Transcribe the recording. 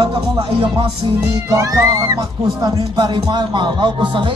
Vaikka mulla ei oo massia liikaa, mä matkustan ympäri maailmaa laukussa.